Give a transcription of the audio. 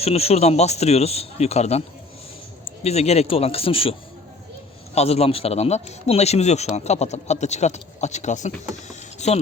Şunu şuradan bastırıyoruz yukarıdan. Bize gerekli olan kısım şu. Hazırlamışlar adamlar. Bununla işimiz yok şu an. Kapatalım. Hatta çıkartıp açık kalsın. Sonra